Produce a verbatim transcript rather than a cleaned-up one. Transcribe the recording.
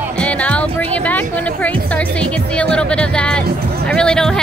And I'll bring you back when the parade starts so you can see a little bit of that. I really don't have